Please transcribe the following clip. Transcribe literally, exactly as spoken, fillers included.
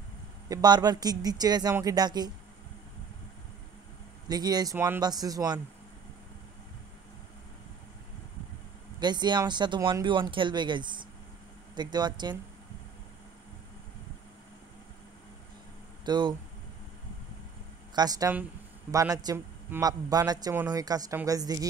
এ বারবার কিক দিচ্ছে গাইস, আমাকে ডাকে। দেখি guys one versus one guys, এ আমার সাথে one B one খেলবে গাইস, দেখতে পাচ্ছেন। তো কাস্টম বানাচ্ছে বানাচ্ছে মনে হয় কাস্টম গাইস, দেখি।